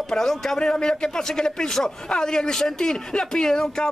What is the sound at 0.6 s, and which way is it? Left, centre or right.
Speech, left.